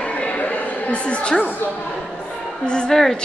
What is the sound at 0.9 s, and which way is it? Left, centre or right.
Speech, left.